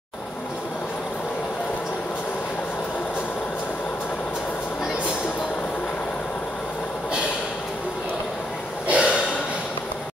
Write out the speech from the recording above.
なんでピントが合わない？